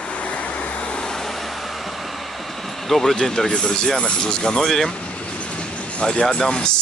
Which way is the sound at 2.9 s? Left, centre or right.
Centre.